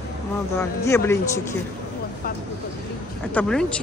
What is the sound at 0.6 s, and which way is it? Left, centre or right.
Speech, centre.